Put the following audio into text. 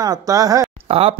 आता है। आप।